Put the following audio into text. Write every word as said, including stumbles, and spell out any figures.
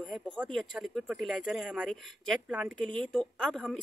है बहुत ही अच्छा लिक्विड फर्टिलाइज़र है हमारे जेट प्लांट के लिए। तो अब हम।